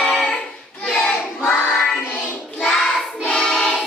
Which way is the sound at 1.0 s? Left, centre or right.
Left.